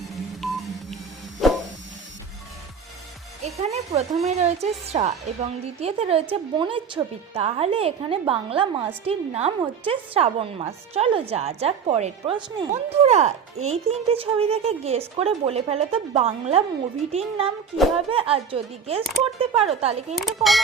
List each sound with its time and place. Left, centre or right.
0.1 s telephone dialing: centre
1.4 s a sound: centre
3.4 s a woman's voice: right
20.1 s speech: centre